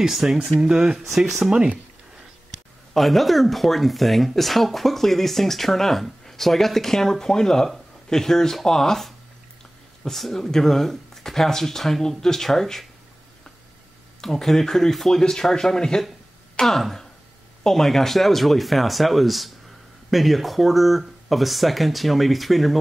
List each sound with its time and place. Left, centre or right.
0.1 s speech: centre
0.6 s speech: right
2.9 s speech: centre
14.2 s speech: centre